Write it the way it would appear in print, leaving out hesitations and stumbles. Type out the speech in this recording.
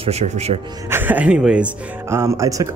For sure, for sure. Anyways, I took